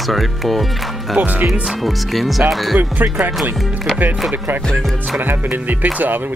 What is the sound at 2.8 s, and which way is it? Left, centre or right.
Speech, right.